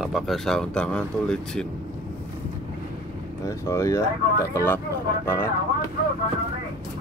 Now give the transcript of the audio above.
Pakai sarung tangan tuh licin. Sorry ya, agak gelap, nggak apa-apa kan.